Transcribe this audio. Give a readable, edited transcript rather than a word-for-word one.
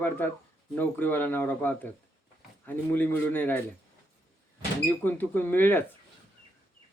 पडतात? नोकरीवाला नवरा पाहतात आणि मुली मिळून नाही राहिल्या आणि इकून तिकून मिळल्याच.